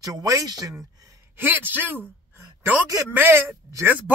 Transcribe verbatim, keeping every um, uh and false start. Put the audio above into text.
Situation hits you, don't get mad, just